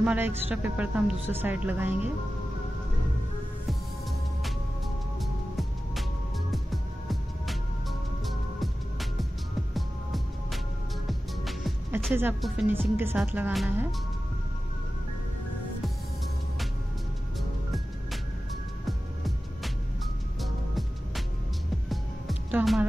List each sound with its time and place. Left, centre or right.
0.0 s a woman's voice: centre
5.2 s music: centre
9.8 s music: centre
11.1 s speech: centre
17.4 s music: centre
22.5 s speech: centre